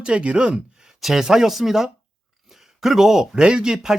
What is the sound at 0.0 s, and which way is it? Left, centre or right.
Speech, right.